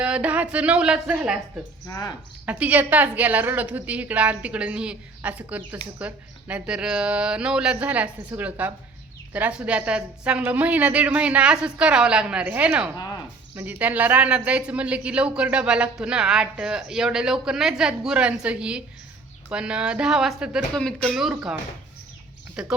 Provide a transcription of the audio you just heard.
10चं 9लाच झालं असतं. तिच्या तास गेला, रडत होती इकडं आणि तिकडं नी, असं कर तसं कर, नाहीतर 9लाच झालं असतं सगळं काम. तर असू दे, आता चांगलं महिना दीड महिना असंच करावं लागणार आहे, है ना हो? म्हणजे त्यांना रानात जायचं म्हणलं की लवकर डबा लागतो ना, 8 एवढ्या लवकर नाही जात गुरांचं ही, पण 10 वाजता तर कमीत कमी उरकावं. तर.